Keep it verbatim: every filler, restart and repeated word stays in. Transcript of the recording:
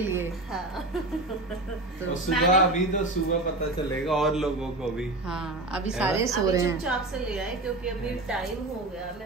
लिए। हाँ। तो सुबह अभी तो सुबह पता चलेगा और लोगों को भी। हाँ, अभी सारे सो रहे हैं। चुपचाप से ले आए क्योंकि अभी टाइम हो गया।